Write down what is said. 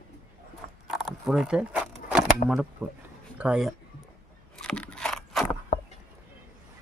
ఇప్పుడైతే గుమ్మడి కాయ.